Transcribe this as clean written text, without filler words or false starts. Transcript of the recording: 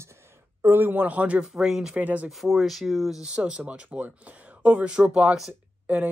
Early 100 range Fantastic Four issues, so much more. Over Shortboxed.